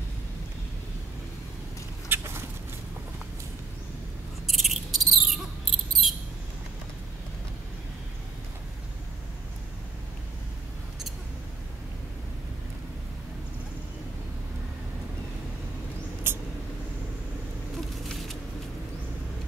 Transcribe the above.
(no speech)